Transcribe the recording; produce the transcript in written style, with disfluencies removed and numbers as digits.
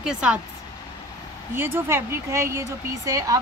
के साथ। ये जो फैब्रिक है, ये जो पीस है, आप।